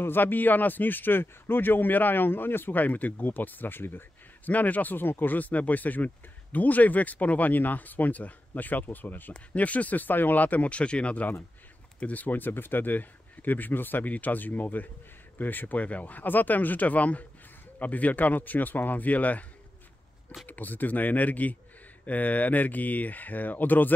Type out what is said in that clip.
Zabija nas, niszczy, ludzie umierają. No nie słuchajmy tych głupot straszliwych. Zmiany czasu są korzystne, bo jesteśmy dłużej wyeksponowani na słońce, na światło słoneczne. Nie wszyscy wstają latem o 3 nad ranem, kiedy słońce by wtedy, kiedybyśmy zostawili czas zimowy, by się pojawiało. A zatem życzę Wam, aby Wielkanoc przyniosła Wam wiele pozytywnej energii, energii odrodzenia.